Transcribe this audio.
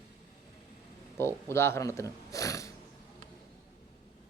ഇപ്പോൾ ഉദാഹരണത്തിന്.